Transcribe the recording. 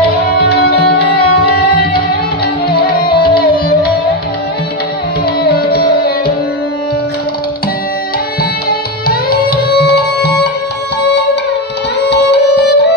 (no speech)